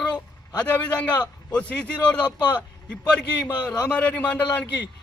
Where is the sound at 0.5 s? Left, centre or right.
Centre.